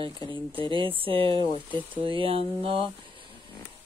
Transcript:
El que le interese o esté estudiando.